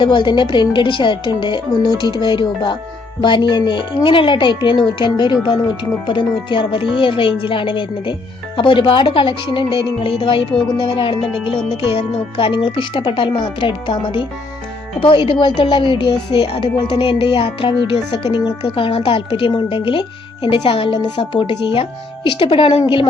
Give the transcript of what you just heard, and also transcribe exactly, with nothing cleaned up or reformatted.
അതുപോലെ തന്നെ printed shirt ഉണ്ട്, മുന്നൂറ്റി ഇരുപത് രൂപ. ബനിയന് ഇങ്ങനെയുള്ള ടൈപ്പിന് നൂറ്റി അൻപത് രൂപ, നൂറ്റി മുപ്പത്, നൂറ്റി അറുപത് ഈ റേഞ്ചിലാണ് വരുന്നത്. അപ്പോൾ ഒരുപാട് കളക്ഷൻ ഉണ്ട്. നിങ്ങൾ ഇതുവഴി പോകുന്നവരാണെന്നുണ്ടെങ്കിൽ ഒന്ന് കയറി നോക്കുക. നിങ്ങൾക്ക് ഇഷ്ടപ്പെട്ടാൽ മാത്രം എടുത്താൽ മതി. അപ്പോൾ ഇതുപോലത്തുള്ള വീഡിയോസ്, അതുപോലെ തന്നെ എന്റെ യാത്രാ വീഡിയോസൊക്കെ നിങ്ങൾക്ക് കാണാൻ താല്പര്യമുണ്ടെങ്കിൽ എന്റെ ചാനലൊന്ന് സപ്പോർട്ട് ചെയ്യുക. ഇഷ്ടപ്പെടുകയാണെങ്കിൽ.